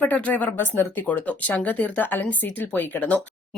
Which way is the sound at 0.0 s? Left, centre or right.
Left.